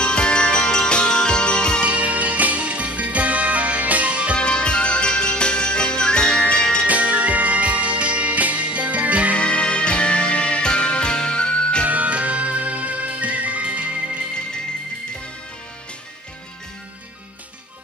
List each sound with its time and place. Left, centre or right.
0.0 s music: left
1.9 s music: right
4.4 s music: left
6.9 s music: right
9.4 s music: left
11.9 s music: right